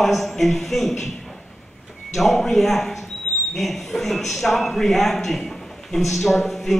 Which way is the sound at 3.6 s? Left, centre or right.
Centre.